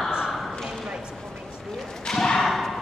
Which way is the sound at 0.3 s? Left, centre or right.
Centre.